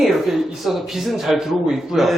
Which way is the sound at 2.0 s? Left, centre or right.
Centre.